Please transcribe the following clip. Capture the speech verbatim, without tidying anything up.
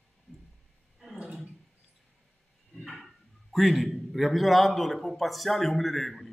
Quindi, ricapitolando, le pompe assiali come le regoli?